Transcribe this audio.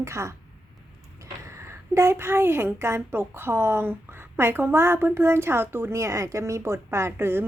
ค่ะ ได้ไพ่แห่งการปกครอง หมายความว่าเพื่อนๆชาวตุลเนี่ยอาจจะมีบทบาทหรือ